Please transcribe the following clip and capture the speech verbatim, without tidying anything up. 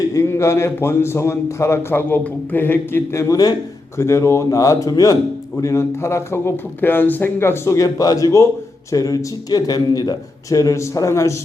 인간의 본성은 타락하고 부패했기 때문에 그대로 놔두면 우리는 타락하고 부패한 생각 속에 빠지고 죄를 짓게 됩니다. 죄를 사랑할 수.